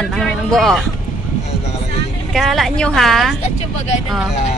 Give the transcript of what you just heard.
Ang buo. Kala nyo ha? Oh.